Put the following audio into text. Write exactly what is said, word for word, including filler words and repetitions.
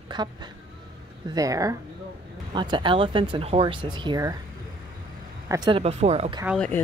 Cup there. Lots of elephants and horses here. I've said it before, Ocala is